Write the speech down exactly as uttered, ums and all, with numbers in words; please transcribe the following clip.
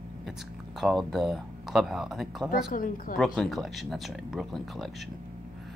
It's called the Clubhouse. I think Clubhouse? Brooklyn Collection. Brooklyn Collection. That's right, Brooklyn Collection.